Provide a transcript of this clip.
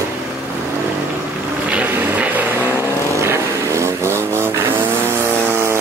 (no speech)